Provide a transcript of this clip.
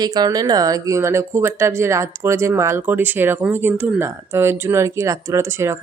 এই কারণে না আর কি মানে খুব একটা যে রাত করে যে মাল করি সেরকমও কিন্তু না। তো এর জন্য আর কি রাত্রিবেলা তো সেরকম।